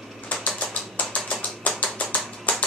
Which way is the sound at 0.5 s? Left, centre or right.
Left.